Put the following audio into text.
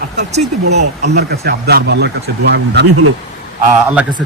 আর তার চাইতে বড় আল্লাহর কাছে আবদার বা আল্লাহর কাছে দোয়া এবং দাবি হলো, আল্লাহর কাছে।